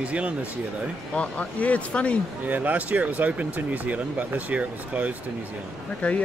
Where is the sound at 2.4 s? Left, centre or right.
Right.